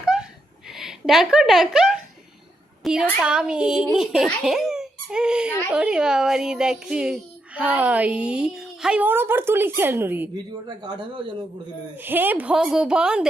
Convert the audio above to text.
ডাকো ডাকো, hero coming. ওরে বাবারি, দেখ, হাই হাই, ওর ওপর তুলি কেন রে? ভিডিওটা গাঢ় হবে, ওই জন্য উপরে তুলে দিয়েছি। হে ভগবান।